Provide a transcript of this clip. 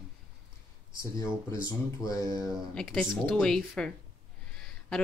Seria o presunto, é. É que tá escrito Smoked? Wafer.